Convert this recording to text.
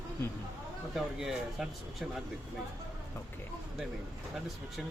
ಹ್ಞೂ ಹ್ಞೂ ಮತ್ತು ಅವ್ರಿಗೆ ಸ್ಯಾಟಿಸ್ಫ್ಯಾಕ್ಷನ್ ಆಗಬೇಕು ಮೈನ್. ಅದೇ ಮೈನ್ ಸ್ಯಾಟಿಸ್ಫ್ಯಾಕ್ಷನ್.